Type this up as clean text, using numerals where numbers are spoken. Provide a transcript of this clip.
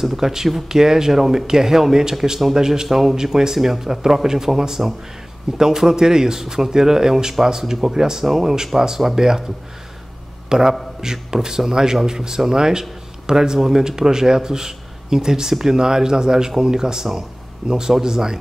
Educativo, que é realmente a questão da gestão de conhecimento, a troca de informação. Então, o Fronteira é isso. O Fronteira é um espaço de cocriação, é um espaço aberto para profissionais, jovens profissionais, para desenvolvimento de projetos interdisciplinares nas áreas de comunicação, não só o design.